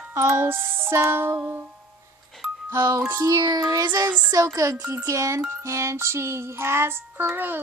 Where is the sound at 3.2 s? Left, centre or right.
Right.